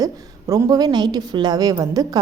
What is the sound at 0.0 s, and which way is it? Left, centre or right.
A woman's voice, centre.